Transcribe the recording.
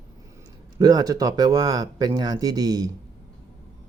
หรืออาจจะตอบไปว่าเป็นงานที่ดี